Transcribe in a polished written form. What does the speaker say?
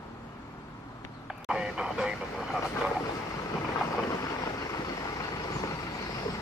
Change of staying in the.